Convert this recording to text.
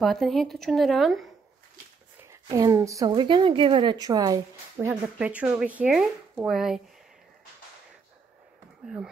Button here to turn it on. And so we're gonna give it a try. We have the picture over here where I